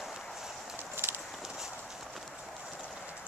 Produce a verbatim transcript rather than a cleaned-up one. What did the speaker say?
(no speech)